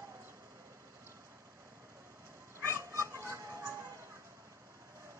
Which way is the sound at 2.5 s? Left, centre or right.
Right.